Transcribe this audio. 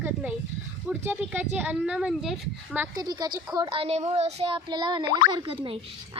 हरकत नाही. पुढच्या पिकाचे अन्न म्हणजेच मागच्या पिकाचे खोड आणि मूळ असे आपल्याला म्हणायला हरकत नाही.